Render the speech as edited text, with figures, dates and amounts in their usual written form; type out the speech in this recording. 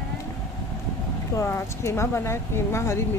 तो आज कीमा बना है, कीमा हरी।